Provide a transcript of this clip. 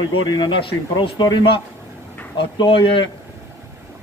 Gori na našim prostorima, a to je